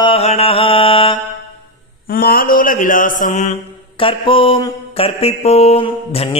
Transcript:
மாலோல விலாசம். கற்போம், கற்பிப்போம். தன்ய.